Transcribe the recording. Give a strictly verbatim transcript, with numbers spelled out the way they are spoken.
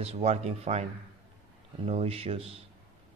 It's working fine, no issues.